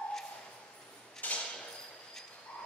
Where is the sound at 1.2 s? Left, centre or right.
Left.